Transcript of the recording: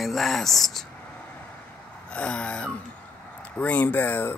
Last rainbow.